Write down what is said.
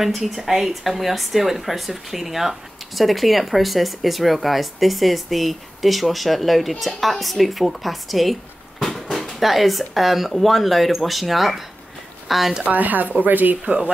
Twenty to eight and we are still in the process of cleaning up. So the cleanup process is real, guys. This is the dishwasher loaded to absolute full capacity. That is one load of washing up, and I have already put away.